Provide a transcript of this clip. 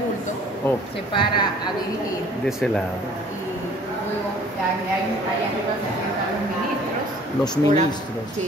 Se para a dirigir. De ese lado. Y luego ahí arriba se sientan los ministros. Los ministros. Sí.